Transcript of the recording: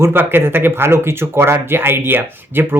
ঘুরপাক খেতে থাকে ভালো কিছু করার যে আইডিয়া, যে।